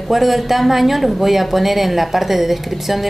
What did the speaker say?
Acuerdo al tamaño, los voy a poner en la parte de descripción del